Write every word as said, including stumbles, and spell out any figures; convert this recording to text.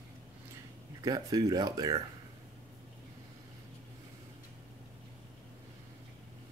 You've got food out there.